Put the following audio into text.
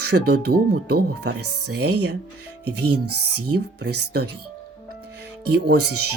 Додому того фарисея, він сів при столі. І ось.